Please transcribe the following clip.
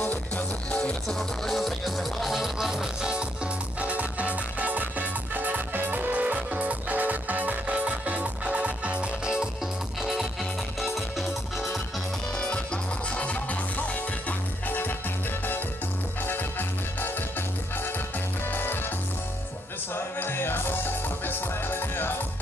De casa, y gracias por los años mejor. Suave, suave, meneado, suave, suave, meneado.